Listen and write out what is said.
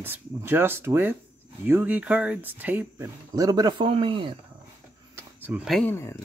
Just with Yugi cards, tape, and a little bit of foamy, and some paint, and